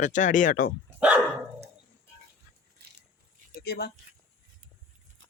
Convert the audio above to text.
കുറച്ച് അടിയാട്ടോ.